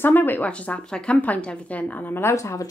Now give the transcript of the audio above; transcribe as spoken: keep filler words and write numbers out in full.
It's on my Weight Watchers app, so I can point everything and I'm allowed to have a